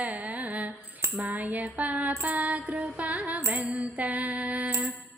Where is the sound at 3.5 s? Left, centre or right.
Right.